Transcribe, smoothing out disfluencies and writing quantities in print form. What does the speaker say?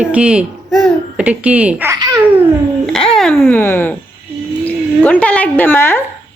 কি এটা কি? আম্মু, কোনটা লাগবে মা?